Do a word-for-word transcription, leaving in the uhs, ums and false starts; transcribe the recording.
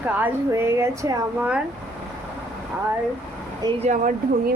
কাজ হয়ে গেছে আমার। আর এই যে আমার ঢঙ্গি।